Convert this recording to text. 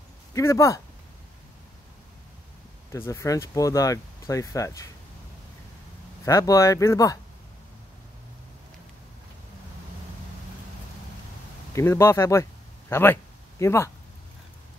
Give me the ball. Does a French bulldog play fetch? Fat boy, bring the ball. Give me the ball, fat boy. Fat boy, give me the ball.